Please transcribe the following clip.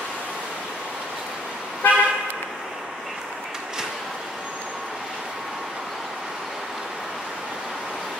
(no speech)